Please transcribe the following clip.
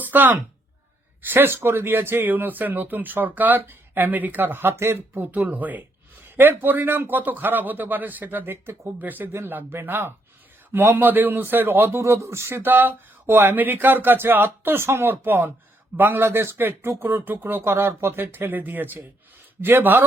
স্থান শেষ করে দিয়েছে ইউনূসের নতুন সরকার আমেরিকার হাতের পুতুল হয়ে। এর পরিণাম কত খারাপ হতে পারে সেটা দেখতে খুব বেশি দিন লাগবে না। মোহাম্মদ ইউনূসের অদূরদর্শিতা ও আমেরিকার কাছে আত্মসমর্পণ বাংলাদেশকে টুকরো টুকরো করার পথে ঠেলে দিয়েছে। যে ভারত